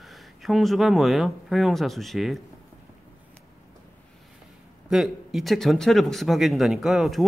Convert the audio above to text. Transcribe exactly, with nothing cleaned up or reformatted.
형수가 뭐예요? 형용사 수식. 이 책 전체를 복습하게 해준다니까요. 좋은.